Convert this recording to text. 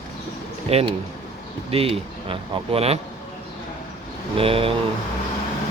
N D อ่ะ ออกตัวนะ หนึ่ง